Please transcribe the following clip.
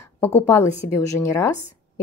Покупала себе уже не раз.